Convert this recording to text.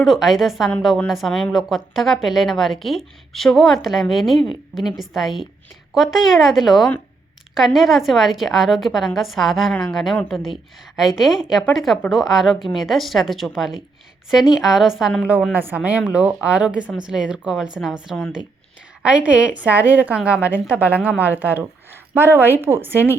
గురుడు ఐదో స్థానంలో ఉన్న సమయంలో కొత్తగా పెళ్ళైన వారికి శుభవార్తలు వినిపిస్తాయి. కొత్త ఏడాదిలో కన్యరాశి వారికి ఆరోగ్యపరంగా సాధారణంగానే ఉంటుంది. అయితే ఎప్పటికప్పుడు ఆరోగ్యం మీద శ్రద్ధ చూపాలి. శని ఆరో స్థానంలో ఉన్న సమయంలో ఆరోగ్య సమస్యలు ఎదుర్కోవాల్సిన అవసరం ఉంది. అయితే శారీరకంగా మరింత బలంగా మారుతారు. మరోవైపు శని